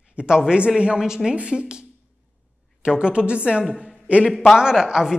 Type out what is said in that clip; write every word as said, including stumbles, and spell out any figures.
E talvez ele realmente nem fique, que é o que eu estou dizendo. Ele para a vida.